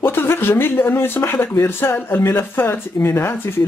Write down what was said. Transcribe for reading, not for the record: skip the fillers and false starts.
وتطبيق جميل لأنه يسمح لك بإرسال الملفات من هاتف.